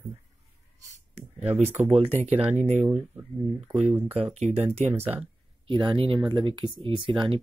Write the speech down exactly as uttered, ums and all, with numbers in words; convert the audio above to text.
अब इसको बोलते हैं कि रानी ने कोई उनका किंवदंती अनुसार कि रानी ने मतलब किसी, किसी रानी।